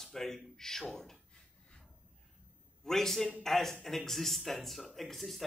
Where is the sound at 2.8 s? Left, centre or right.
Centre.